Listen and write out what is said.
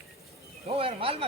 તો યાર માલમાં.